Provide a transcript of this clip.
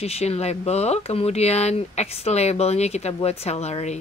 Position label, kemudian X labelnya kita buat salary.